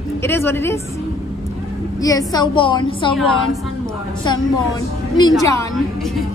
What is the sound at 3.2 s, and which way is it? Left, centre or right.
Speech, centre.